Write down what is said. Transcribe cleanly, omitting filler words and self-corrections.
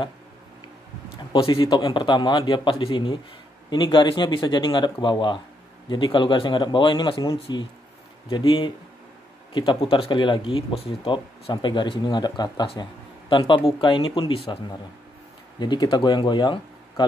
Posisi top yang pertama dia pas di sini. Ini garisnya bisa jadi ngadap ke bawah. Jadi kalau garisnya ngadap bawah ini masih ngunci. Jadi kita putar sekali lagi posisi top sampai garis ini ngadap ke atas ya. Tanpa buka ini pun bisa sebenarnya. Jadi kita goyang-goyang.